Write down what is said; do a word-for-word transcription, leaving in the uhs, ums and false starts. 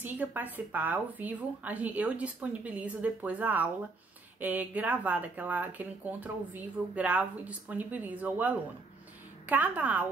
Consiga participar ao vivo, a gente, eu disponibilizo depois a aula é, gravada, aquela, aquele encontro ao vivo, eu gravo e disponibilizo ao aluno. Cada aula